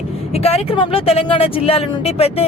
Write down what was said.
ఈ కార్యక్రమంలో తెలంగాణ జిల్లాల నుండి పెద్ద